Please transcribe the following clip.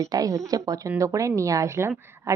হচ্ছে পছন্দ করে নিয়ে আসলাম। আর।